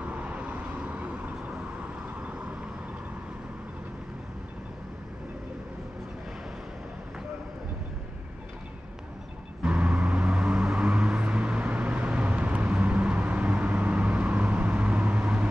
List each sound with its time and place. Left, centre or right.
0.0 s vehicle: right
9.7 s vehicle: right